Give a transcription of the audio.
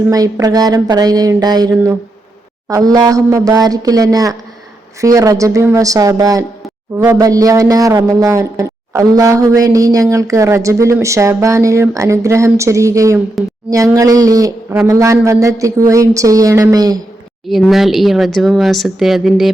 ഇപ്രകാരം പറയുകയുണ്ടായിരുന്നു: അല്ലാഹുമ്മ ബാരിക് ലനാ ഫീ റജബിൻ വ ശഅബാൻ വ ബല്ലിഗ്നാ റമളാൻ. അല്ലാഹുവേ, നീ ഞങ്ങൾക്ക് റജബിലും ശഅബാനിലും അനുഗ്രഹം ചൊരിയുകയും ഞങ്ങളിൽ നീ റമളാൻ വന്നെത്തിക്കുകയും ചെയ്യണമേ. എന്നാൽ ഈ റജബ് മാസത്തെ അതിന്റെ